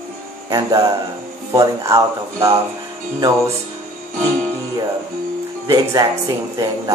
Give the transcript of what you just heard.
and falling out of love knows the exact same thing.